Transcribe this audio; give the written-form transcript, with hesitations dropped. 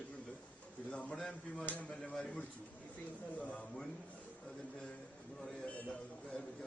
പിന്നെ നമ്മുടെ എംപിമാരെ എംഎൽഎമാരെയും വിളിച്ചു. മുൻ അതിന്റെ എന്താ പറയുക, എല്ലാ.